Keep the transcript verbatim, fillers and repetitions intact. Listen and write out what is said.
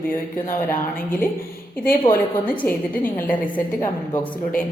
ഉപയോഗിക്കുന്നവരാണെങ്കിൽ ഇതേപോലെയൊക്കെ ഒന്ന് ചെയ്തിട്ട് നിങ്ങളുടെ റിസൾട്ട് കമൻറ്റ് ബോക്സിലൂടെ.